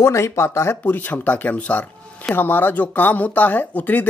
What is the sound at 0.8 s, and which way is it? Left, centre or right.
Speech, left.